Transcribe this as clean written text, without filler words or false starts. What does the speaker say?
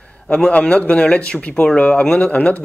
I'm not going to let you people, I'm not.